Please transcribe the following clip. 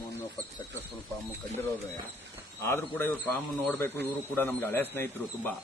Successful form ಕಂಡಿರೋದೇ. ಆದ್ರೂ ಕೂಡ ಇವ್ರ ಫಾರ್ಮ್ ನೋಡಬೇಕು. ಇವರು ಕೂಡ ನಮ್ಗೆ ಹಳೆ ಸ್ನೇಹಿತರು ತುಂಬಾ.